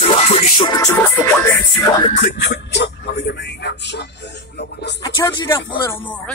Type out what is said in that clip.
Pretty sure that you missed the one dance you wanna click, click, I turned it up a little more.